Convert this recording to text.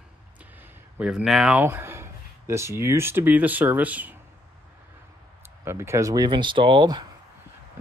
We have now, this used to be the service, but because we have installed